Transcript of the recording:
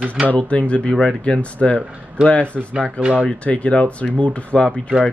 This metal thing to be right against that glass. It's not going to allow you to take it out, so remove the floppy drive.